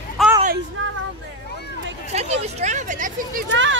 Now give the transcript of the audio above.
Oh, he's not on there. I wanted to make a Chucky was driving. That's his new truck.